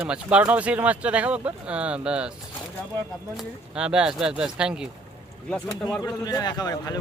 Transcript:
মাছ 12 নম্বর সিটের মাছটা দেখাবো একবার। হ্যাঁ ব্যাস, হ্যাঁ ব্যাস ব্যাস ব্যাস, thank you. একেবারে ভালো।